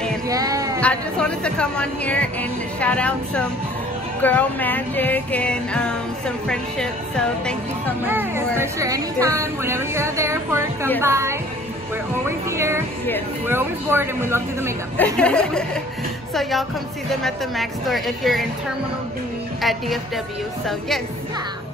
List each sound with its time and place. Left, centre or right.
0.3 s a sound: centre
0.7 s music: centre
8.0 s speech: centre
15.1 s music: centre
19.6 s music: centre